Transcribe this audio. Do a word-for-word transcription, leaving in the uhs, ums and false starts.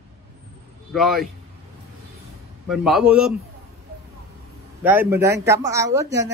Rồi mình mở volume. Đây mình đang cắm a u ích nha anh.